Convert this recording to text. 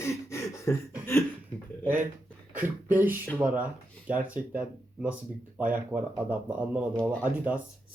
Evet, 45 numara. Gerçekten nasıl bir ayak var adamda anlamadım ama Adidas.